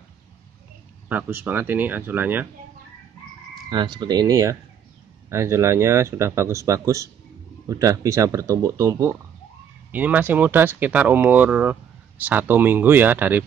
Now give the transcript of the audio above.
Bagus banget ini azolanya. Nah, seperti ini ya. Azolanya sudah bagus-bagus, sudah bisa bertumpuk-tumpuk. Ini masih muda, sekitar umur 1 minggu ya dari